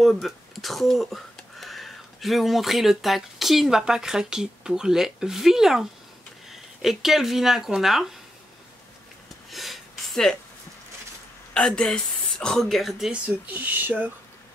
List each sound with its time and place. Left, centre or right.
0.0 s speech: centre
9.5 s a sound: centre
11.5 s a woman's voice: centre
13.1 s speech: right